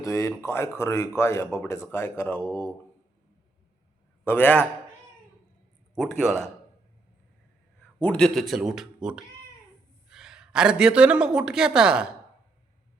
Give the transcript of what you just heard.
देतोय काय खरंय काय या बाबड्याचं काय करावं? बाब्या, उठ की बाळा, उठ, देतोय, चल उठ उठ. अरे देतोय ना मग, उठ की आता.